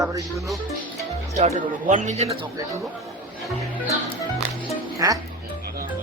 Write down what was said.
Started dolo. 1 minute na chocolate dolo. Ha?